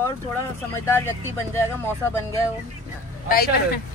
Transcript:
और थोड़ा समझदार व्यक्ति बन जाएगा, मौसा बन गया है वो।